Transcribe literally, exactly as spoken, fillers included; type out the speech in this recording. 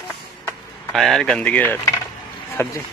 हाँ यार गंदगी हो जाती सब्जी।